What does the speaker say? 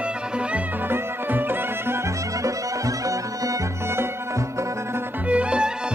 (no speech)